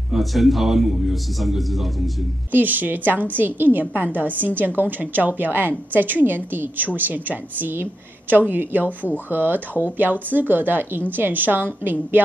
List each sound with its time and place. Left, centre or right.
0.1 s a man's voice: centre
2.5 s a woman's voice: right